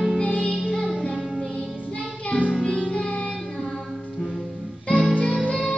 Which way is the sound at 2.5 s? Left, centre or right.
Centre.